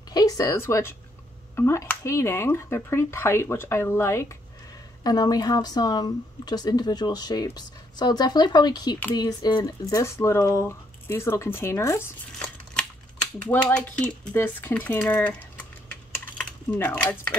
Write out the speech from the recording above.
Cases, which I'm not hating. They're pretty tight, which I like. And then we have some just individual shapes. So I'll definitely probably keep these in these little containers. Will I keep this container? No,